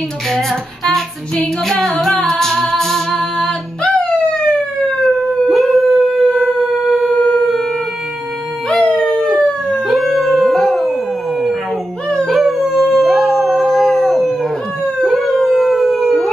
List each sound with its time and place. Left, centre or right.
0.3 s female singing: centre
0.9 s music: centre
3.3 s a sound: centre
4.9 s howl: centre
5.5 s howl: centre
6.8 s a sound: centre
8.6 s howl: centre
9.8 s howl: centre
12.3 s howl: centre